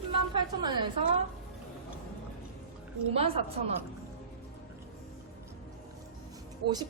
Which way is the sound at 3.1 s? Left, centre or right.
Centre.